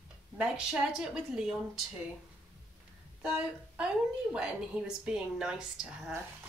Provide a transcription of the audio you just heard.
Meg shared it with Leon too, though only when he was being nice to her.